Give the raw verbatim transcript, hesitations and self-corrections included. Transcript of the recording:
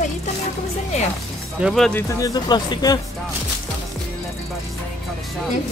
Hitam yang aku pesannya ya? Ya, berarti itunya itu plastiknya.